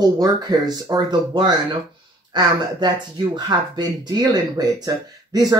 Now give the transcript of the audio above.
Co-workers or the one that you have been dealing with. These are